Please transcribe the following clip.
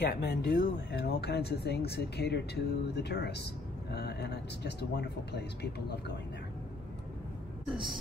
Kathmandu and all kinds of things that cater to the tourists. And it's just a wonderful place. People love going there. This is